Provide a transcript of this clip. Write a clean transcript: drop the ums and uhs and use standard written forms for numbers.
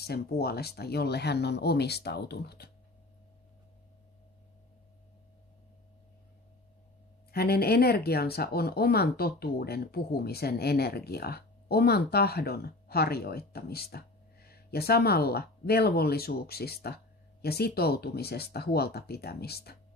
Sen puolesta, jolle hän on omistautunut. Hänen energiansa on oman totuuden puhumisen energiaa, oman tahdon harjoittamista ja samalla velvollisuuksista ja sitoutumisesta huolta pitämistä.